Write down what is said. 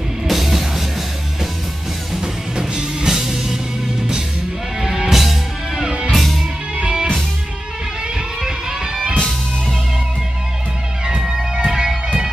(no speech)